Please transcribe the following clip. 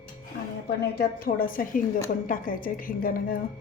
आणि आपण याच्यात थोडासा हिंग पण टाकायचं आहे. हिंगानं.